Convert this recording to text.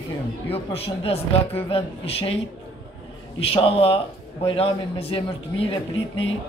Ju përshëndes nga ky vend i shenjtë. Inshallah Bajramin me zemër të mirë e pritni.